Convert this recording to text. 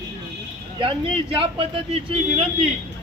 यांनी ज्या पद्धतीची विनंती.